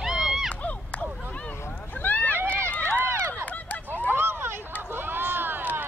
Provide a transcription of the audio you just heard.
Oh my God!